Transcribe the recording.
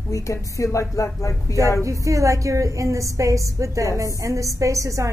We can feel like we are. You feel like you're in the space with them, and the spaces aren't.